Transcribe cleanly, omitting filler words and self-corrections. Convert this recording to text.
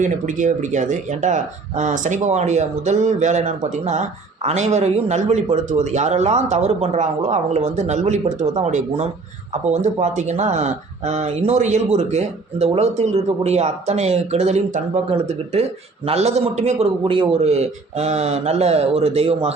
சூரியனை பிடிக்கவே பிடிக்காது. ஏன்டா சனி பகவானுடைய முதல் வேலை என்னென்னு பார்த்தீங்கன்னா அனைவரையும் நல்வழிப்படுத்துவது. யாரெல்லாம் தவறு பண்ணுறாங்களோ அவங்கள வந்து நல்வழிப்படுத்துவது தான் அவருடைய குணம். அப்போ வந்து பார்த்திங்கன்னா இன்னொரு இயல்பு இருக்குது. இந்த உலகத்தில் இருக்கக்கூடிய அத்தனை கெடுதலையும் தன் பக்கம் இழுத்துக்கிட்டு நல்லது மட்டுமே கொடுக்கக்கூடிய ஒரு நல்ல ஒரு தெய்வமாக.